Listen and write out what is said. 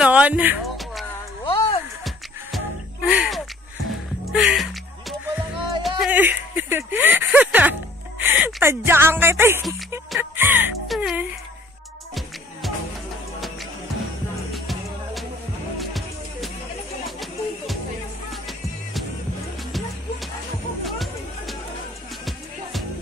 On. Tadyakan kita eh.